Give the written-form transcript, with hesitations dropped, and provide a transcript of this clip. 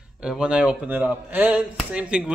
when I open it up. And same thing.